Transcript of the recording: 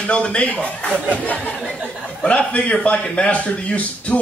Know the name of. But I figure if I can master the use of tools,